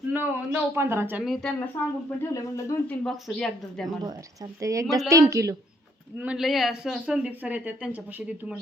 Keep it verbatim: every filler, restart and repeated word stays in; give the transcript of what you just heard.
नऊ नऊ पंधराच्या. मी त्यांना सांगून पण ठेवलं, म्हणलं दोन तीन बॉक्स एकदाच द्या मला. बरं, चालतंय, एकदाच म्हणलं- तीन किलो. म्हणलं या स- संदीप सर येतात, त्यांच्यापाशी देतो म्हणलं.